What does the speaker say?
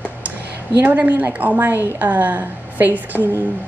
You know what I mean? Like all my face cleaning.